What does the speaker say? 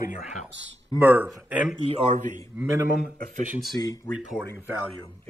In your house. MERV, MERV, Minimum Efficiency Reporting Value.